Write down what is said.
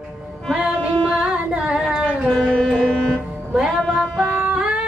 माया भीमान माया बापा.